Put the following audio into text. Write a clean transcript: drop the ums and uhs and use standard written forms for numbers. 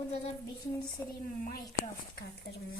Burada da 5. seri Minecraft kartlarım var.